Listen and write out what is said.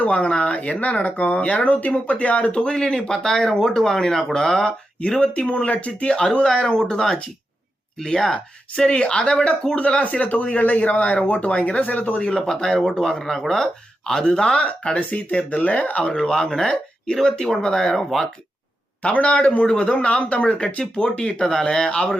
வாங்கினா என்ன நடக்கும்? 236 தொகுதியில நீ 10,000 ஓட்டு வாங்கினா கூட 23,60,000 ஓட்டு தான் ஆச்சு இல்லையா? சரி, அதை விட கூடுதலா சில தொகுதிகளில் 20,000 ஓட்டு வாங்கிற, சில தொகுதிகளில் 10,000 ஓட்டு வாங்குறனா கூட அதுதான் கடைசி தேர்தலில் அவர்கள் வாங்கின 29,000 வாக்கு. தமிழ்நாடு முழுவதும் நாம் தமிழர் கட்சி போட்டியிட்டதால அவர்கள்